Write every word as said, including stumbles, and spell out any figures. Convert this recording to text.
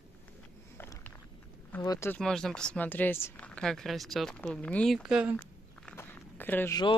Вот тут можно посмотреть, как растет клубника, крыжовник.